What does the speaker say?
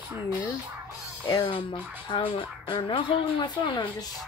Here. I'm not holding my phone, I'm just